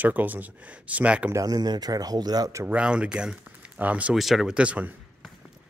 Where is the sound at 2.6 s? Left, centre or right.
Centre.